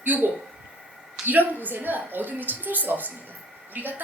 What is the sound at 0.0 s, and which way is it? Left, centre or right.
A woman's voice, right.